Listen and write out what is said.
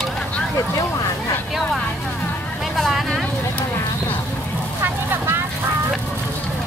เผ็ดเปรี้ยวหวานค่ะ เปรี้ยวหวานค่ะ ไม่ปลาร้านะ ไม่ปลาร้าค่ะ ทานที่กลับบ้านค่ะ